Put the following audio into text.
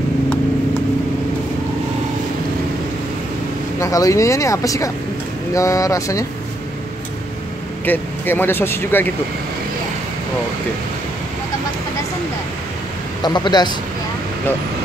Nah, kalau ininya nih apa sih, Kak? Rasanya? Kayak mode sosis juga gitu. Iya. Oke. Mau tambah kepedasan nggak? Tambah pedas? Ya. No.